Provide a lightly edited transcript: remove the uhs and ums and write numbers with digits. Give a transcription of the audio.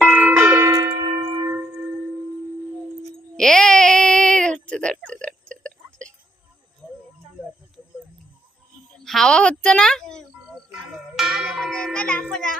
এই ধরছে ধরছে ধরছে ধরছে। হাওয়া হচ্ছে না?